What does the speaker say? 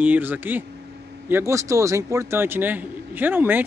Pinheiros aqui. E é gostoso, é importante, né? Geralmente.